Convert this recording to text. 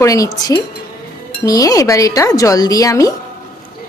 করে নিচ্ছি। নিয়ে এবার এটা জল দিয়ে আমি